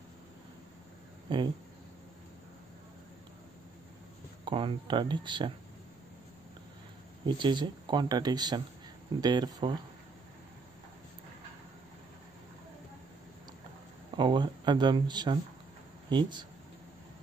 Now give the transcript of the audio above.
A contradiction, which is a contradiction. Therefore, our assumption is